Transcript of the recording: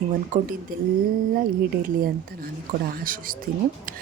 ನೀವು ಅಂದ್ಕೊಂಡಿದ್ದೆಲ್ಲ ಈಡೇರಲಿ ಅಂತ ನಾನು ಕೂಡ ಆಶಿಸ್ತೀನಿ.